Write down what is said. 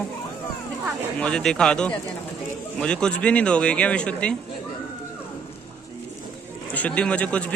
मुझे दिखा दो। मुझे कुछ भी नहीं दोगे क्या विशुद्धि? विशुद्धि मुझे कुछ भी।